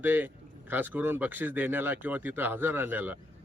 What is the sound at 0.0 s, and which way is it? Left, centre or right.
Speech, centre.